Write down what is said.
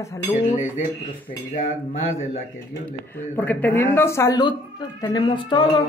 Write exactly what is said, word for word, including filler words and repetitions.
Salud. Que les dé prosperidad más de la que Dios les puede Porque dar. Teniendo salud tenemos todo.